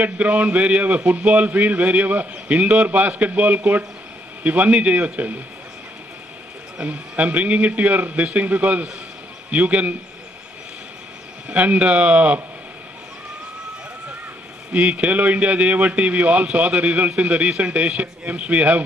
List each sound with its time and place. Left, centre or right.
0.0 s a man's voice: right
6.8 s a man's voice: right
11.4 s a man's voice: right
14.7 s a man's voice: right